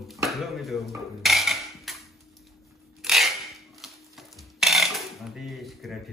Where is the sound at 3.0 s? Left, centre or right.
Centre.